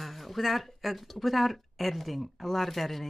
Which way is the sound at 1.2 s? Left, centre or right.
Centre.